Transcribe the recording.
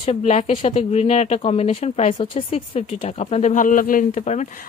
ব্ল্যাকের সাথে গ্রিনের একটা কম্বিনেশন, প্রাইস হচ্ছে 650 টাকা। আপনাদের ভালো লাগলে নিতে পারবেন।